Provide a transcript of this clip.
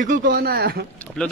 देखो कौन आया।